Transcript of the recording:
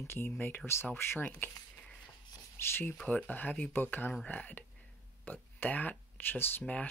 Make herself shrink. She put a heavy book on her head, but that just smashed.